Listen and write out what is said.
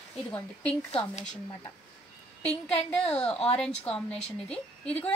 ఇదిగోండి pink combination అనమాట, pink and orange combination ఇది. ఇది కూడా.